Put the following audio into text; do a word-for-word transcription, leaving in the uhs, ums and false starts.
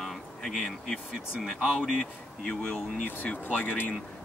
Again, if it's in the Audi, you will need to plug it in.